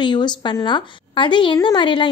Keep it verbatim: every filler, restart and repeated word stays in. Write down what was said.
Use பண்ணலாம். அது என்ன மாதிரிலாம்.